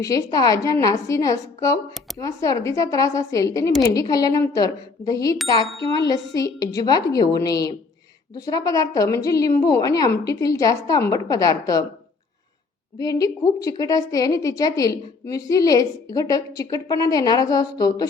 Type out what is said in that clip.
विशेषतः ज्यांना सिनस, कफ किंवा सर्दीचा त्रास असेल त्यांनी भेंडी खाल्ल्यानंतर दही, ताक किंवा लस्सी अजिबात घेऊ नये. दुसरा पदार्थ म्हणजे लिंबू आणि आमटीतील जास्त आंबट पदार्थ. भेंडी खूप चिकट असते आणि तिच्यातील म्युसिलेज घटक चिकटपणा देणारा जो असतो तो.